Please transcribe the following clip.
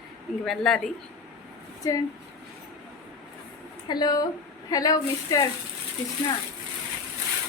ఇంక వెళ్ళాలి. Hello hello mister Krishna.